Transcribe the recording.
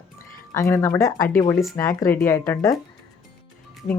അങ്ങനെ നമ്മുടെ അടിപൊളി സ്നാക്ക് റെഡി ആയിട്ടുണ്ട്.